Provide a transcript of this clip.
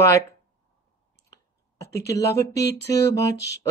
Like, I think your love would be too much.